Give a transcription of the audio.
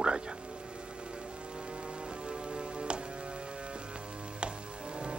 Muralla.